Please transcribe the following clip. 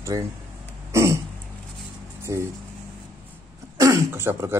Train हे कशा प्रकारे.